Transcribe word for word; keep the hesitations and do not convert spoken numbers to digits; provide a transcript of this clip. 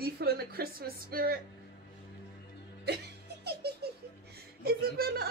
You feeling the Christmas spirit? Isabella.